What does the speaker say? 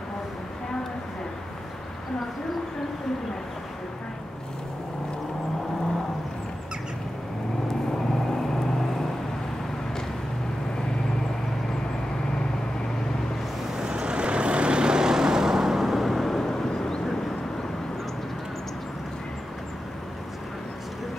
Vanaf Hilversum tot en met de trein.